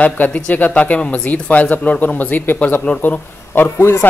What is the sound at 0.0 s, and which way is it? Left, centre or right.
A man's voice, left.